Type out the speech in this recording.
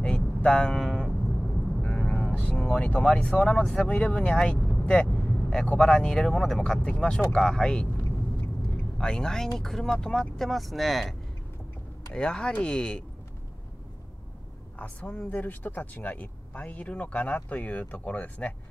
一旦、信号に止まりそうなのでセブンイレブンに入って、小腹に入れるものでも買ってきましょうか。はい。あ、意外に車止まってますね。やはり遊んでる人たちがいっぱいいるのかなというところですね。